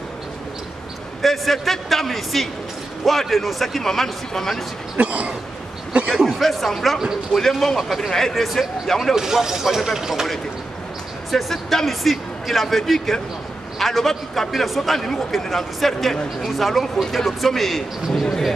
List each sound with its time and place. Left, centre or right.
1.2 s speech: centre
4.9 s speech: right
6.0 s speech: centre
9.1 s speech: centre
11.3 s speech: centre